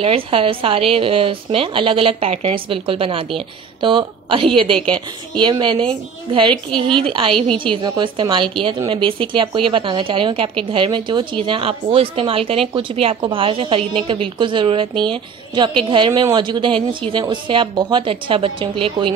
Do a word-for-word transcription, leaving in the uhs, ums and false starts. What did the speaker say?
Colours हर सारे उसमें अलग अलग पैटर्न्स बिल्कुल बना दिए। तो और ये देखें, ये मैंने घर की ही आई हुई चीज़ों को इस्तेमाल किया है। तो मैं बेसिकली आपको ये बताना चाह रही हूँ कि आपके घर में जो चीज़ें आप वो इस्तेमाल करें, कुछ भी आपको बाहर से ख़रीदने की बिल्कुल ज़रूरत नहीं है। जो आपके घर में मौजूद हैं चीज़ें, उससे आप बहुत अच्छा बच्चों के लिए कोई।